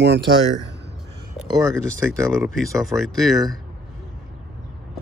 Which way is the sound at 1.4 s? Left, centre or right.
Centre.